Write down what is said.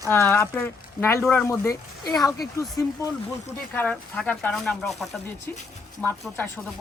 আপনার নাইল ডোরার মধ্যে এই হালকা একটু সিম্পল বুলটুটি থাকার কারণে আমরা অফারটা দিয়েছি মাত্র 450।